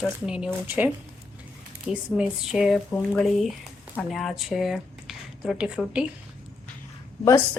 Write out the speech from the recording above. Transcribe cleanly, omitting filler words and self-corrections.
ચટણી ને એવું છે, કિસમિસ છે, ભૂંગળી અને આ છે ત્રુટી ફ્રૂટી. બસ.